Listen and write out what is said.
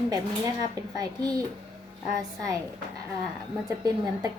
แบบนี้นะคะ เป็นไฟที่ ใส่ มันจะเป็นเหมือนตะ